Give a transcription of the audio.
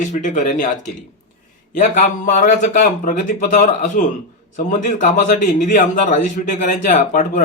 विटेकर यांनी आज केली. या मार्गाचं काम प्रगतीपथावर असून संबंधित कामासाठी निधी आमदार राजेश विटेकर यांच्या पाठपुराव्याने.